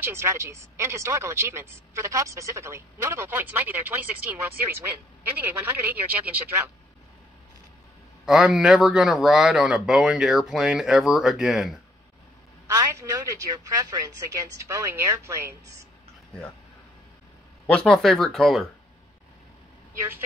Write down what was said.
Coaching strategies, and historical achievements. For the Cubs specifically, notable points might be their 2016 World Series win, ending a 108-year championship drought. I'm never going to ride on a Boeing airplane ever again. I've noted your preference against Boeing airplanes. Yeah. What's my favorite color? Your